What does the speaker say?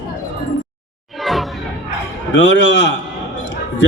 గౌరవ.